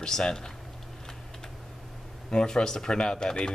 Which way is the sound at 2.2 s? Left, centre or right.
Centre.